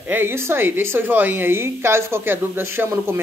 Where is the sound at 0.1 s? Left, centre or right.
Right.